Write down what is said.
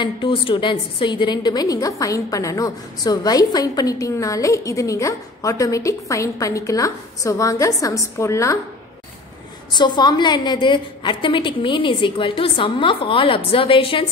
And two students. So இது ரெண்டுமே நீங்கள் ஃபைண்ட் பண்ணணும். So Y find பண்ணிட்டீங்கனாலே இது நீங்கள் ஆட்டோமேட்டிக் ஃபைண்ட் பண்ணிக்கலாம். ஸோ வாங்க சம்ஸ் போடலாம். ஸோ ஃபார்முலா என்னது? Arithmetic mean is equal to sum of all observations.